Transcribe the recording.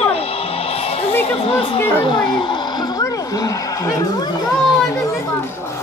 Make a full skin. Who's winning? No, I didn't.